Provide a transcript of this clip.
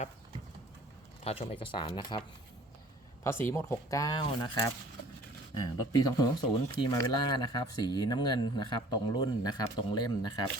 พาชมเอกสารนะครับ ภาษีหมด 69 นะครับ รถปี 2020 Primavera นะครับ สีน้ำเงินนะครับ ตรงรุ่นนะครับ ตรงเล่มนะครับ